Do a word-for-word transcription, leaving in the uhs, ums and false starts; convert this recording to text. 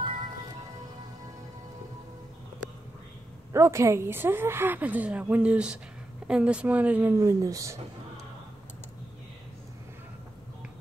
Okay, so what happens is that Windows, and this one is in Windows.